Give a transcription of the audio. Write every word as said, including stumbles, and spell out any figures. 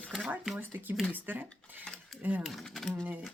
Відкривати, ну, ось такі блістери. Е, м,